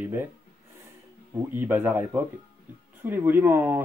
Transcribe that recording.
eBay, ou eBazar à l'époque, tous les volumes en